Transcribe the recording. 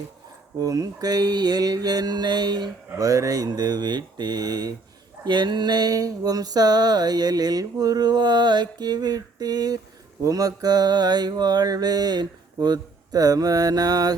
உம் கையில் என்னை வரைந்து விட்டீர். என்னை உம் சாயலில் உருவாக்கி விட்டீர். உமக்காய் வாழ்வேன் உத்தமனாக.